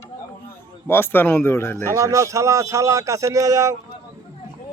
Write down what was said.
বস্তার মধ্যে উঠাইলে। ছালা নাও, ছালা ছালা কাছে নিয়ে যাও।